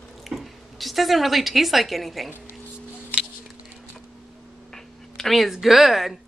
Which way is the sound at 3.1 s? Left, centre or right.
Left.